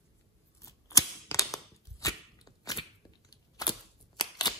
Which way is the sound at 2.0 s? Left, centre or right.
Centre.